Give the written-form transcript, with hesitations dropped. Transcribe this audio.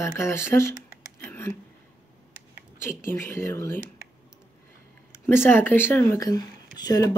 Arkadaşlar, hemen çektiğim şeyleri bulayım. Mesela arkadaşlar, bakın şöyle.